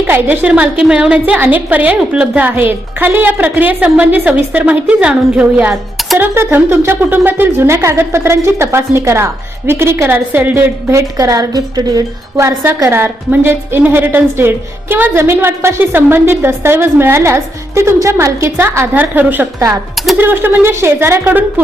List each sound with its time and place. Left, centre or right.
0.1 s a woman's voice: right
10.1 s a woman's voice: right
10.5 s speech: right
12.4 s speech: right
12.9 s speech: right
18.9 s a woman's voice: right